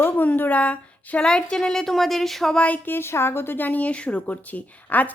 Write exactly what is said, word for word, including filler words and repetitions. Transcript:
বন্ধুরা, সেলাইয়ের চ্যানেলে তোমাদের সবাইকে স্বাগত জানিয়ে শুরু করছি। আজ।